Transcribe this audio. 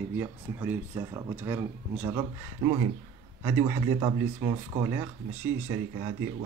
سمحوا لي بزاف، راه بغيت غير نجرب. المهم هذه واحد l'établissement scolaire، ماشي شركة، هذه.